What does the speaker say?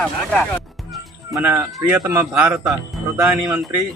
మన ప్రియతమ భారత ప్రధాని మంత్రి.